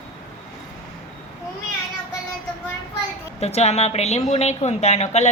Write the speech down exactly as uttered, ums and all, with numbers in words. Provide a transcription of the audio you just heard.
Mummy, આનો colour તો purple. તો જો આમાં આપણે લીંબુ નાખ્યું ને તો આનો કલર.